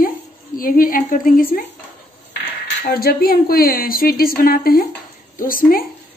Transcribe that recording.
ये भी ऐड कर देंगे इसमें। और जब भी हम कोई स्वीट डिश बनाते हैं तो उसमें